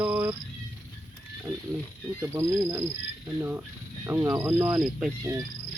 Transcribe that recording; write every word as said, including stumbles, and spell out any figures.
อันนี้มันก็บ่มีเนาะนี่เอาหนอเอาเงาเอานอนี่ไปปลูก